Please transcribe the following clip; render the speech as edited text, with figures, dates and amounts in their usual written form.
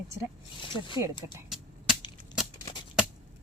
ഇച്ചിരി ചെത്തിയെടുക്കട്ടെ.